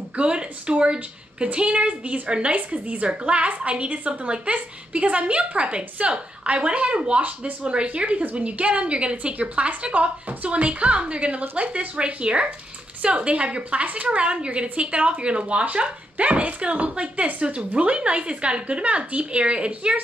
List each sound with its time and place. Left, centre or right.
0.1 s a woman's voice: right